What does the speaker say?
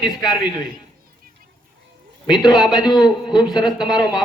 તિરસ્કારવી જોઈએ. મિત્રો, આ બાજુ ખૂબ સરસ તમારો.